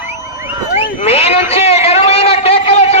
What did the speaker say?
మీ నుంచి ఘనమైన కేకలు.